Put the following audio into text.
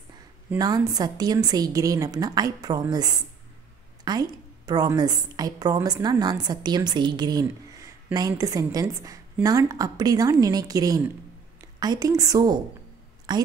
நான் சத்தியம் செய்கிறேன் அப்படின்னா I promise. I promise. I ப்ராமிஸ்னால் நான் சத்தியம் செய்கிறேன். நைன்த்து சென்டென்ஸ், நான் அப்படிதான் நினைக்கிறேன். I think so. I